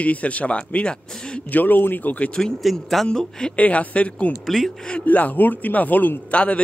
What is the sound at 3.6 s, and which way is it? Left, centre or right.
Speech, left.